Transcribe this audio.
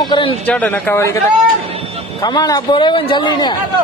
કરીને ચડે નકાવારી કદાચ ખમણ આપો રે ને જલ્દી ને.